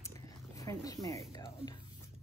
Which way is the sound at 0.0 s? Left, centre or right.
Centre.